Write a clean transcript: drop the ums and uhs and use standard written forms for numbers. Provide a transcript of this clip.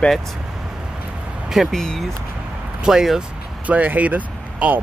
Bets, pimpies, players, player haters, all.